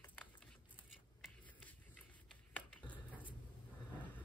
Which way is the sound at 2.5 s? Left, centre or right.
Centre.